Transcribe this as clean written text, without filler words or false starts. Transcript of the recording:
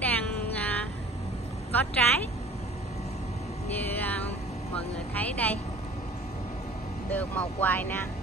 Đang có trái như mọi người thấy đây, được một hoài nè.